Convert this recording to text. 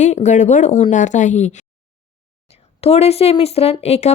गडबड होणार नाही. थोडेसे मिश्रण एका